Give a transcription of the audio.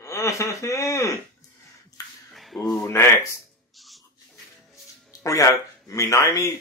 Ooh, next. We have Minami